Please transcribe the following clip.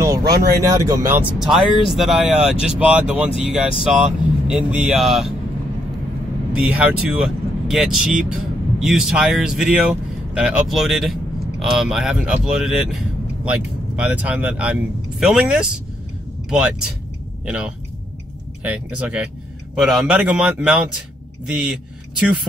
Run right now to go mount some tires that I just bought, the ones that you guys saw in the how to get cheap used tires video that I uploaded. I haven't uploaded it like by the time that I'm filming this, but you know, hey, it's okay. But I'm about to go mount the 240.